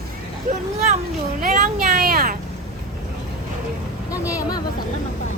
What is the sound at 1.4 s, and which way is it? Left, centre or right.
Speech, right.